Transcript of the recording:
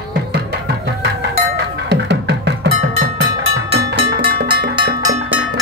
(no speech)